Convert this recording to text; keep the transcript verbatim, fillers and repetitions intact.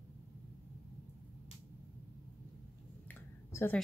So they're